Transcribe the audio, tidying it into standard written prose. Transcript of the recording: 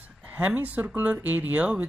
Hemicircular area